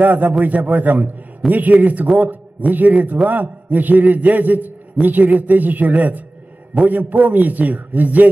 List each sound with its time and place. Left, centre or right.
0.0 s a man's voice: right